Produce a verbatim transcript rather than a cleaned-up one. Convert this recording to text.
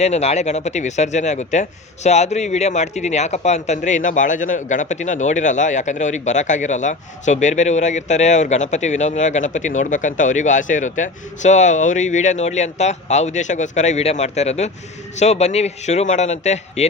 ಏನು ನಾಳೆ ಗಣಪತಿ ವಿಸರ್ಜನೆ ಆಗುತ್ತೆ. ಸೊ ಆದರೂ ಈ ವಿಡಿಯೋ ಮಾಡ್ತಿದ್ದೀನಿ ಯಾಕಪ್ಪ ಅಂತಂದರೆ ಇನ್ನು ಭಾಳ ಜನ ಗಣಪತಿನ ನೋಡಿರಲ್ಲ, ಯಾಕಂದರೆ ಅವ್ರಿಗೆ ಬರೋಕ್ಕಾಗಿರಲ್ಲ. ಸೊ ಬೇರೆ ಬೇರೆ ಊರಾಗಿರ್ತಾರೆ, ಅವ್ರು ಗಣಪತಿ ವಿನೋಬ ಗಣಪತಿ ನೋಡ್ಬೇಕಂತ ಅವರಿಗೂ ಆಸೆ ಇರುತ್ತೆ. ಸೊ ಅವರು ಈ ವಿಡಿಯೋ ನೋಡಲಿ ಅಂತ ಆ ಉದ್ದೇಶಕ್ಕೋಸ್ಕರ ಈ ವಿಡಿಯೋ ಮಾಡ್ತಾ ಇರೋದು. ಸೊ ಬನ್ನಿ ಶುರು ಮಾಡೋಣಂತೆ. ಏನು.